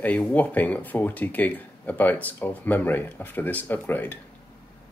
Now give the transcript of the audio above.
A whopping 40 gigabytes of memory after this upgrade.